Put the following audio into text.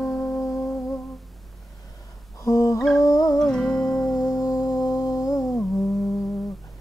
हो।